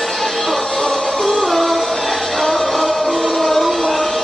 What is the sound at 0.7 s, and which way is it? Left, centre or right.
Music, left.